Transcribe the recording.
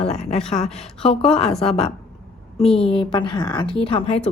แหละนะคะเขาก็อาจจะแบบ มีปัญหาที่ทำให้จุ